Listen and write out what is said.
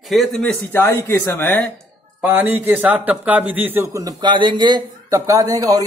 खेत में सिंचाई के समय पानी के साथ टपका विधि से उसको टपका देंगे और।